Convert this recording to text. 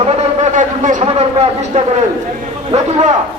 সমাধান করা যায়, দ্রুত সমাধান করার চেষ্টা করেন, নতুবা।